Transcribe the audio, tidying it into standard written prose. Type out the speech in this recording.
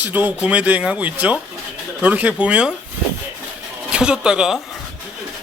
도 구매 대행하고 있죠. 이렇게 보면 켜졌다가.